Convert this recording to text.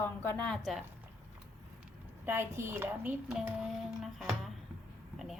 องก็น่าจะ ได้ที่แล้วนิดนึงนะคะ อันนี้